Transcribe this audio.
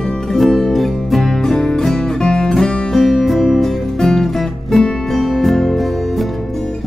(no speech)